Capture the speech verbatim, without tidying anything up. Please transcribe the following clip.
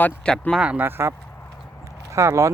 อนจัดมากนะครับ ถ้าร้อน